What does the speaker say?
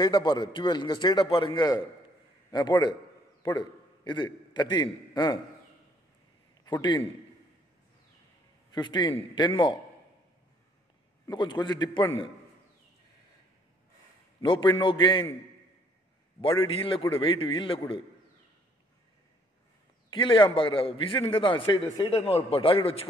ஸ்ட்ரைட்டாக பாரு. 12 இங்கே ஸ்ட்ரைட்டாக பாரு. இங்கே போடு போடு. இது 13, 14, 15, 10 மோ. இன்னும் கொஞ்சம் கொஞ்சம் டிப் பண்ணு. No pain no gain. Body weight ஹீலில் கொடு, வெயிட் ஹீலில் கொடு. கீழே ஏன் பார்க்குற? விஷன் இங்கே தான். சைடு சைடாக டார்கெட் வச்சுக்கோ.